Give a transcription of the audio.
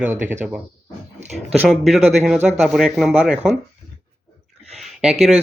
দেখে যাবো। তো সব ভিডিওটা দেখে নেওয়া যাক। তারপরে 1 নাম্বার এখন একে রয়েছে।